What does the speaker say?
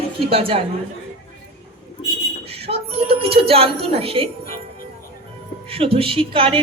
কি বা জানে, সত্যি তো কিছু জানতো না সে, শুধু শিকারের।